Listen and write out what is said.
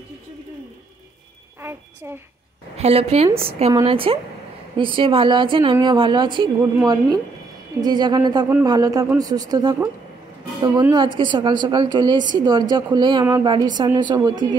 আচ্ছা। Hello friends, কেমন আছেন? নিশ্চয়ই ভালো আছেন, আমিও ভালো আছি। Good morning. যে যেখানে থাকুন ভালো থাকুন, সুস্থ থাকুন। তো বন্ধু, আজকে সকাল সকাল চলে এসেছি। দরজা খুলেই আমার বাড়ির সামনে সব অতিথি।